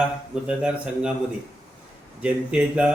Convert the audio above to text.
मतदारसंघामध्ये जनतेला.